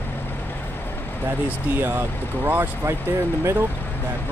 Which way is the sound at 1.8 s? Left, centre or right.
Right.